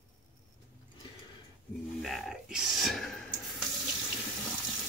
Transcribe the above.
Nice.